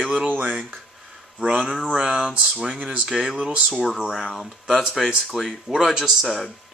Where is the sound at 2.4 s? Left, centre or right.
Centre.